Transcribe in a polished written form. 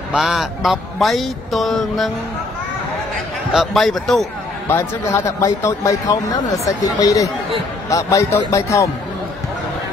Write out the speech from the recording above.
បាទ13ទល់នឹង3បន្ទុកបាទអញ្ចឹងគេហៅថា3តូច3ធំណានៅសេតទី2នេះបាទ3តូច3ធំ។